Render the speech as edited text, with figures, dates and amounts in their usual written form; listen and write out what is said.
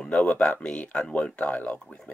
Know about me and won't dialogue with me.